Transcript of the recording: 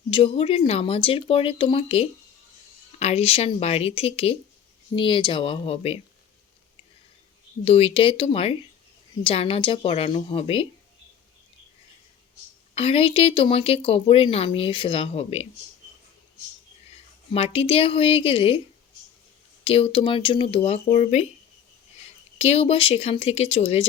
জোহরের নামাজের পরে তোমাকে আরিশান বাড়ি থেকে নিয়ে যাওয়া হবে। 2টায় তোমার জানাজা পড়ানো হবে। 2:30টায় তোমাকে কবরে নামিয়ে ফেলা হবে। মাটি দেয়া হয়ে গেলে কেউ তোমার জন্য দোয়া করবে, কেউ বা সেখান থেকে চলে।